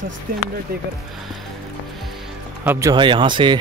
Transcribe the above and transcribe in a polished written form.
सस्ते अंडरटेकर। अब जो है यहाँ से।